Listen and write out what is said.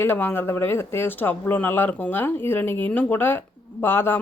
வாங்குறத விடவே டேஸ்ட்டு அவ்வளோ நல்லா இருக்குங்க. இதில் நீங்கள் இன்னும் கூட பாதாம்.